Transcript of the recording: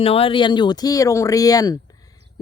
น้อยเรียนอยู่ที่โรงเรียน